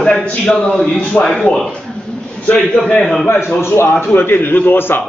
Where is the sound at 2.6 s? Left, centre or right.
Centre.